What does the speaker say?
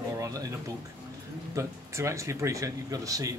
or in a book, but to actually appreciate it, you've got to see it.